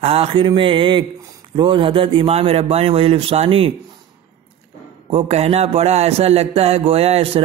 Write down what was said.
आखिर में एक रोज़ हज़रत इमाम रब्बानी मुजद्दिद सानी को कहना पड़ा, ऐसा लगता है गोया इस।